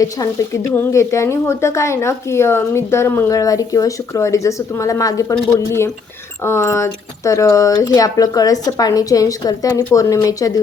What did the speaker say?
छानपैकी धुवून घेते. आणि होतं काय ना की मी दर मंगळवारी किंवा शुक्रवारी, जसं तुम्हाला मागे पण बोलली आहे, तर हे आपलं कळसचं पाणी चेंज करते आणि पौर्णिमेच्या.